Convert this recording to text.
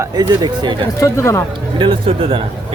এই যে দেখছি এটা 14 দানা। এটা হলো 14 দানা।